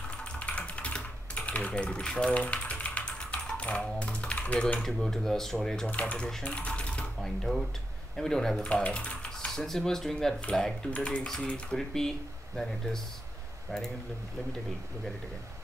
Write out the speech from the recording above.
Take ADB shell. We are going to go to the storage of the application, find out, and we don't have the file. Since it was doing that flag 2.exe, could it be then it is writing it? Let me take a look at it again.